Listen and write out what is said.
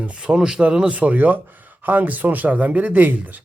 Sonuçlarını soruyor. Hangi sonuçlardan biri değildir?